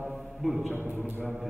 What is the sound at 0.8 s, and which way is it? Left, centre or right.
Speech, right.